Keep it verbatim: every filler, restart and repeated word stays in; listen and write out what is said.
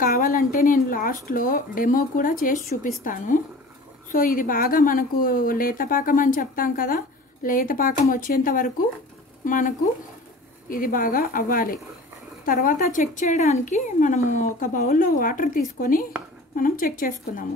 కావాలంటే నేను లాస్ట్లో డెమో కూడా చేసి చూపిస్తాను. సో ఇది బాగా మనకు లేతపాకం అని చెప్తాం కదా, లేతపాకం వచ్చేంత వరకు మనకు ఇది బాగా అవ్వాలి. తర్వాత చెక్ చేయడానికి మనము ఒక బౌల్లో వాటర్ తీసుకొని మనం చెక్ చేసుకుందాము.